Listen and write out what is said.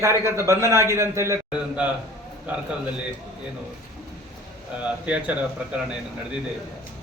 ಕಾರ್ಯಕರ್ತ ಬಂಧನ ಆಗಿದೆ ಅಂತ ಹೇಳಿ ಕಾರ್ಕಳದಲ್ಲಿ ಏನು ಅತ್ಯಾಚಾರ ಪ್ರಕರಣ ಏನು ನಡೆದಿದೆ.